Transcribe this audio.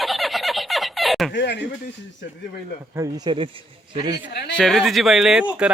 ही शर्यतीची बैल आहेत.